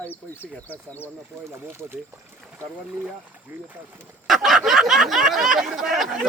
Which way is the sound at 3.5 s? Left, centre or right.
Right.